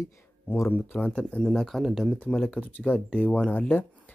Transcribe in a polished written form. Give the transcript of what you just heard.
More የምትለዋን እንነካና እንደምትመለከቱት እዚህ ጋር day one አለ።